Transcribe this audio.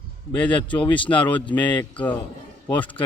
2024ના રોજ મેં એક પોસ્ટ.